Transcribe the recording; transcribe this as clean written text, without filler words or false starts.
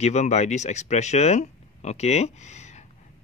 Given by this expression, okay.